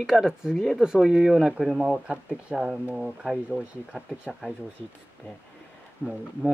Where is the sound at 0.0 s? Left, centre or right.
Centre.